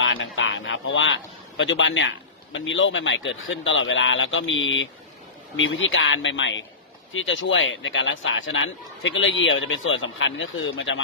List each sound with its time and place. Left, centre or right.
0.0 s a man's voice: left